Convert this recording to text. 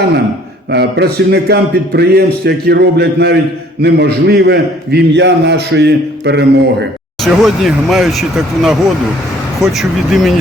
Працівникам підприємств, які роблять навіть неможливе в ім'я нашої перемоги. Сьогодні, маючи таку нагоду, хочу від імені